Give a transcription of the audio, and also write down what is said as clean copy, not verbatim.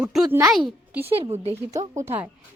ভূত নাই? কিসের ভূত দেখি তো কোথায়?